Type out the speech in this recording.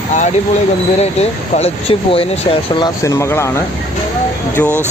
അടിപൊളി ഗംഭീരമായിട്ട് കളിച്ചു പോയതിന് ശേഷമുള്ള സിനിമകളാണ് ജോസ്.